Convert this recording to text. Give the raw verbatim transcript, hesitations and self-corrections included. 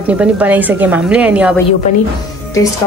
चटनी पनि बनाइसक्यौँ हामीले। अनि अब यो पनि टेस्ट।